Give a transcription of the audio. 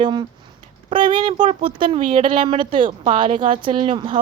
പ്രവീൺ ഇപ്പോൾ പുത്തൻ വീടെല്ലാം എടുത്ത് പാല് കാച്ചലിനും.